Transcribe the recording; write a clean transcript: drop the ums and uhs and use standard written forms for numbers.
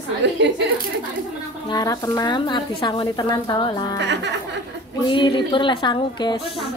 Lara tenan, arep disangoni tenan to lah. Iki libur leh sangu, guys.